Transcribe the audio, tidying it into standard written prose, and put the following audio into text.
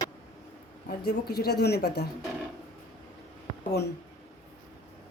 আর দেবো কিছুটা ধনে পাতা, লবণ।